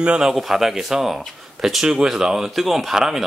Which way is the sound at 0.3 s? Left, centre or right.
Centre.